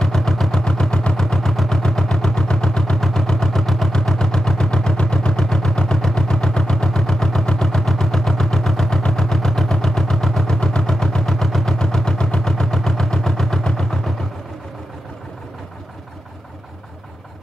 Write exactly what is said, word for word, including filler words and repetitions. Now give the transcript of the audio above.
(no speech)